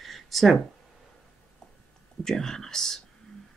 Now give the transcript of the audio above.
So, Johannes.